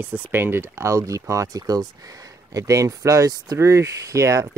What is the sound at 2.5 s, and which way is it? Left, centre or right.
Speech, right.